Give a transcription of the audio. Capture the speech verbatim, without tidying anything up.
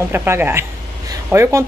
Pra pagar. Olha o quanto.